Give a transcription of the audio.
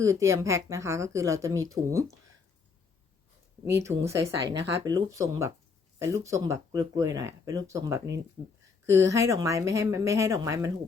คือเตรียมแพ็คนะคะ ก็คือเราจะมีถุงใสๆนะคะ เป็นรูปทรงแบบกลวยๆหน่อยเป็นรูปทรงแบบนี้ คือให้ดอกไม้ไม่ให้ดอกไม้มันหุบ